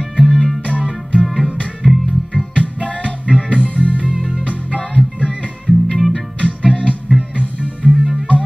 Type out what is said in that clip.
(no speech)